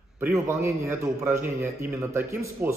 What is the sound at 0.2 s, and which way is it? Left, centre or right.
A man's voice, centre.